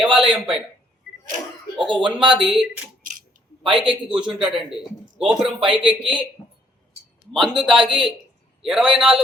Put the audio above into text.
దేవాలయం పైన ఒక ఉన్మాది పైకెక్కి కూర్చుంటాడండి. గోపురం పైకెక్కి మందు తాగి 24